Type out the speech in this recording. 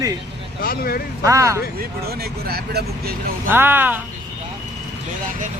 కాదు, నువ్వు ఏడికి ఆ. ఇప్పుడు నీకు ర్యాపిడో బుక్ చేసిన ఆ. లేదంటే.